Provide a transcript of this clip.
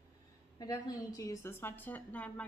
I definitely need to use this. My